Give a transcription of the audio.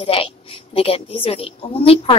Today. And again, these are the only parts.